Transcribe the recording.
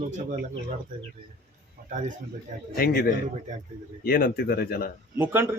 ಲೋಕಸಭಾ ಓಡಾಡ್ತಾ ಇದ್ದೀರಿ, ಮಠಾಧೀಶರನ್ನ ಭೇಟಿ ಆಗ್ತಾ ಹೆಂಗಿದೆ? ಭೇಟಿ ಆಗ್ತಾ ಇದ್ದೀರಿ. ಏನಂತಿದ್ದಾರೆ ಜನ? ಮುಖಂಡರು.